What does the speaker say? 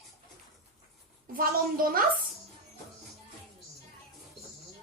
Walą do nas?